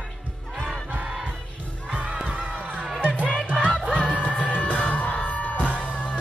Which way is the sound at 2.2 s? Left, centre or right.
Right.